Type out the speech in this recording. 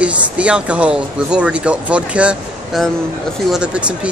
Is the alcohol. We've already got vodka, a few other bits and pieces.